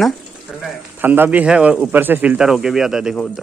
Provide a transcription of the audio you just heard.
ना, ठंडा भी है और ऊपर से फिल्टर होके भी आता है। देखो उधर।